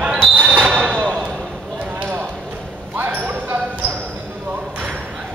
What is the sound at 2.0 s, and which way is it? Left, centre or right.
Run, right.